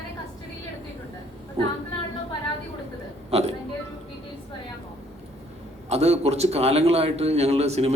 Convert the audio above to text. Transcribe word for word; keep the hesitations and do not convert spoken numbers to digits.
കസ്റ്റഡിയിൽ എടുത്തിട്ടുണ്ട്. അപ്പൊ താങ്കളാണല്ലോ പരാതി കൊടുത്തത്. അതെ. അതിന്റെ ഒരു ഡീറ്റെയിൽസ് പറയാമോ? അത് കുറച്ച് കാലങ്ങളായിട്ട് ഞങ്ങളുടെ സിനിമ.